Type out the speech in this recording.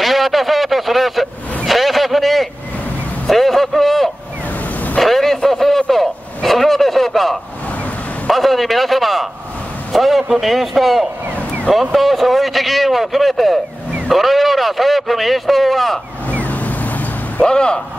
り渡そうとする政策を成立させようとするのでしょうか。まさに皆様、左翼民主党、近藤昭一議員を含めて、このような左翼民主党は我が